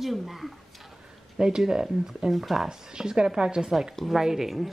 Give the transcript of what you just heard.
Do math. They do that in class. She's got to practice writing.